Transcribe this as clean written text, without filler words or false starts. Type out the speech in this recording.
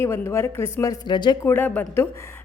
ಒಂದು ವಾರ ಕ್ರಿಸ್ಮಸ್ ರಜೆ ಕೂಡ ಬಂತು.